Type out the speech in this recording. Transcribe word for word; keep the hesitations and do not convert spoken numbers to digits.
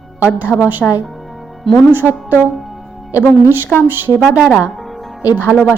অধ্যাবসায়, মনুষ্যত্ব এবং নিষ্কাম সেবা দ্বারা এই ভালোবাসা।